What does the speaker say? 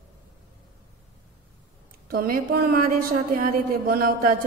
તમે પણ મારી સાથે આ રીતે બનાવતા.